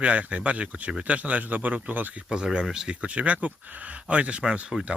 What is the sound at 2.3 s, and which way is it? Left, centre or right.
Speech, right.